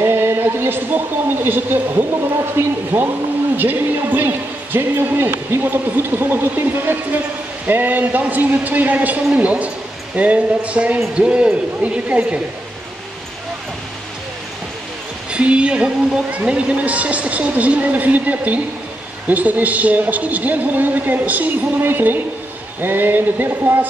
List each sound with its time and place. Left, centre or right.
0.0 s a man's voice: right
3.5 s speech: right
15.3 s speech: centre